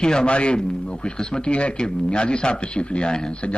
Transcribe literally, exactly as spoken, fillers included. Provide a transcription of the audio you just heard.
हमारी खुशकिस्मती है कि नियाजी साहब तशरीफ ले आए हैं।